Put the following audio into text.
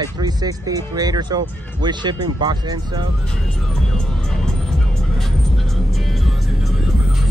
Like 360, 380 or so with shipping, box and so.